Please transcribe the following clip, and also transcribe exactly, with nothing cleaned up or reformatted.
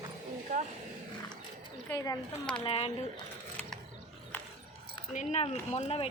ఇంకా ఇంకా ఇదంతా మా ల్యాండ్. నిన్న మొన్న.